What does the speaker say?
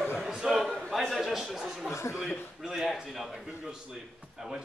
So my digestion system was really, really acting up. I couldn't go to sleep. I went